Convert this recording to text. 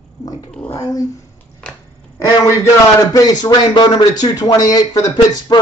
Mike Riley. And we've got a base rainbow number 228 for the Pittsburgh.